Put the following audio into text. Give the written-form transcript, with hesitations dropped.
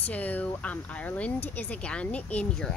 So Ireland is again in Europe.